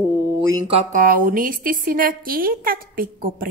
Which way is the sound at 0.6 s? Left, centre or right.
Right.